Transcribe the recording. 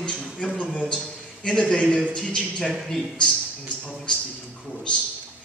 To implement innovative teaching techniques in his public speaking course.